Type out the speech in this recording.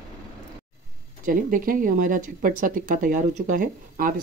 चलें देखें, ये हमारा झटपट सा टिक्का तैयार हो चुका है। आप।